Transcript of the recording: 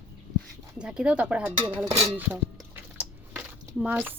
ঝাঁকি দাও, তারপরে হাত দিয়ে ভালো করে মিশাও। মাছ।